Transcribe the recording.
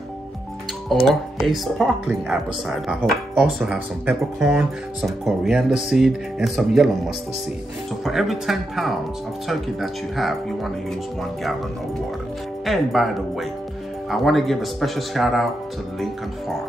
Or a sparkling apple cider. I also have some peppercorn, some coriander seed, and some yellow mustard seed. So for every 10 pounds of turkey that you have, you want to use 1 gallon of water. And by the way, I want to give a special shout out to Lincoln Farm.